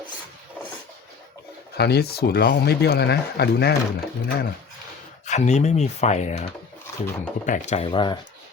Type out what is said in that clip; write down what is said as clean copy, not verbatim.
คราวนี้สูตรล้อไม่เบี้ยวแล้วนะอ่ะดูหน้าดูหน่อยดูหน้าหน่อย คันนี้ไม่มีไฟนะครับ คือผมก็แปลกใจว่า